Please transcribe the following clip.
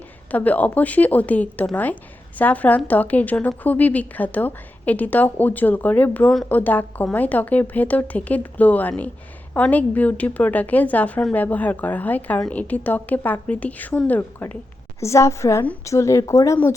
তবে অবশ্যই অতিরিক্ত নয়। জাফরান ত্বকের জন্য খুবই বিখ্যাত। এটি ত্বক উজ্জ্বল করে, ব্রণ ও দাগ কমায়, ত্বকের ভেতর থেকে গ্লো আনে। অনেক বিউটি প্রোডাক্টে জাফরান ব্যবহার করা হয়, কারণ এটি ত্বককে প্রাকৃতিক সুন্দর করে। জাফরান চুলের গোড়া।